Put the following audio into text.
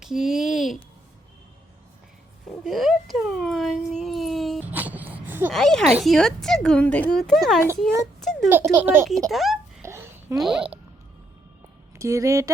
কি? Good morning. এই হাসি হচ্ছে, ঘুম থেকে উঠে হাসি হচ্ছে দুটু পাখিটা। হুম, কে রে এটা?